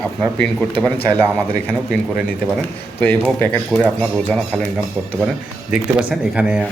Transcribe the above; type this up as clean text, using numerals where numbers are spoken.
আপনারা প্রিন্ট করতে পারেন, চাইলে আমাদের এখানেও প্রিন্ট করে নিতে পারেন। তো এভাবেও প্যাকেট করে আপনার রোজানা ভালো ইনকাম করতে পারেন। দেখতে পাচ্ছেন এখানে।